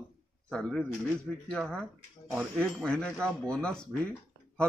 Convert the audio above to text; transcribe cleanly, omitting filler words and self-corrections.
Salary release भी किया है और एक महीने का बोनस भी हर।